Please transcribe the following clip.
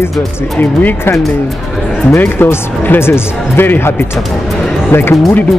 Is that if we can make those places very habitable, like we would do.